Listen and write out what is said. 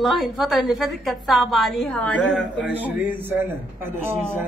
الفترة اللي فاتت كانت صعبة عليها وعليهم لا كلهم. 20 سنة، 21 سنة.